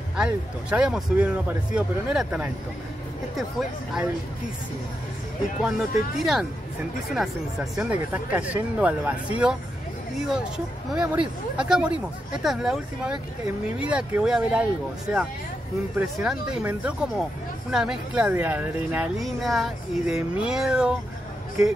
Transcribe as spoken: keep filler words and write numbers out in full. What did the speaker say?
Alto. Ya habíamos subido en uno parecido, pero no era tan alto. Este fue altísimo. Y cuando te tiran, sentís una sensación de que estás cayendo al vacío. Y digo, yo me voy a morir. Acá morimos. Esta es la última vez en mi vida que voy a ver algo. O sea, impresionante. Y me entró como una mezcla de adrenalina y de miedo que